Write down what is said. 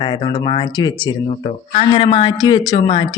ആയതുകൊണ്ട് മാറ്റി വെച്ചിരുന്നു കേട്ടോ. അങ്ങനെ മാറ്റി വെച്ചു. മാറ്റി.